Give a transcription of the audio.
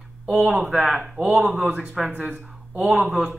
All of that, all of those expenses, all of those